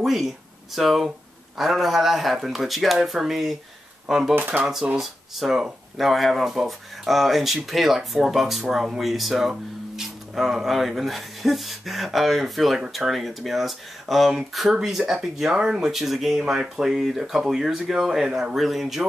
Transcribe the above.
Wii. So I don't know how that happened, but she got it for me on both consoles, so now I have it on both. And she paid like $4 for it on Wii, so I don't even feel like returning it, to be honest. Kirby's Epic Yarn, which is a game I played a couple years ago and I really enjoyed.